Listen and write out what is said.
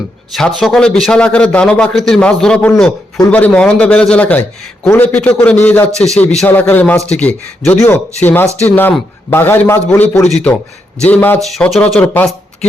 সাত সকালে বিশাল আকারের দানব আকৃতির মাছ ধরা পড়ল ফুলবাড়ি মহানন্দা ব্যারেজ এলাকায়। কোলে পিঠে করে নিয়ে যাচ্ছে সেই বিশাল আকারের মাছটিকে। যদিও সেই মাছটির নাম বাঘাইর মাছ বলেই পরিচিত। যেই মাছ সচরাচর 5